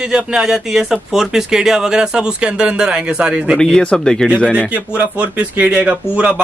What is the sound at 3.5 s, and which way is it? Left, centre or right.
Speech, centre.